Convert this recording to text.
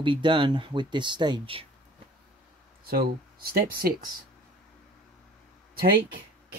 Be done with this stage. So step 6, take